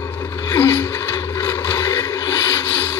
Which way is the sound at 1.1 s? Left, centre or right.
Left.